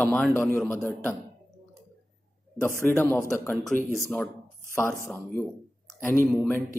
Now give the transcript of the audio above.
Command on your mother tongue. The freedom of the country is not far from you. Any moment.